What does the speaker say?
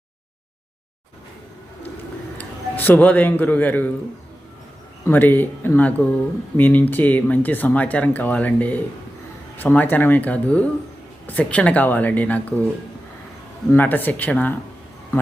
శుభోదయం గురువుగారు. మరి నాకు మీ నుంచి మంచి సమాచారం కావాలండి. సమాచారమే కాదు, శిక్షణ కావాలండి నాకు. నట శిక్షణ.